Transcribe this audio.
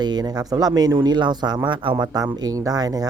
นะครับสำหรับเมนูนี้เราสามารถเอามาตำเองได้นะครับ